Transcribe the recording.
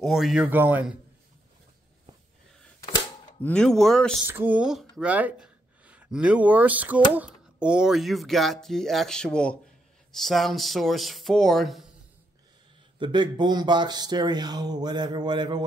Or you're going newer school, right? Newer school, or you've got the actual sound source for the big boombox stereo, whatever.